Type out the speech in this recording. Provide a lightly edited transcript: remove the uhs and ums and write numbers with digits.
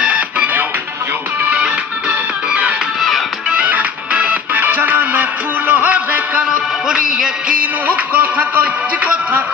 জানানে ফুলৰে কাণত অলিয়ে কিনো কথা কয়, যি কথা।